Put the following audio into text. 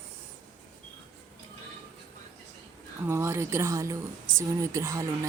అమ్మవారి విగ్రహాలు, శివుని విగ్రహాలు ఉన్నాయి.